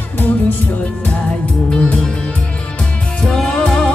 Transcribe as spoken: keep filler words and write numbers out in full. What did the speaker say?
물으셨나요? 저.